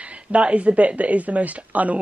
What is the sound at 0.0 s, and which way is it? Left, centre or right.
Speech, right.